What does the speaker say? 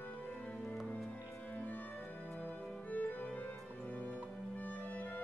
(no speech)